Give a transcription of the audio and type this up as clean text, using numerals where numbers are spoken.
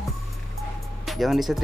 Jangan disetrika.